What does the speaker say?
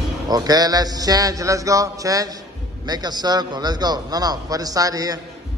Okay, let's change. Let's go. Change. Make a circle. Let's go. No, no, for the side here.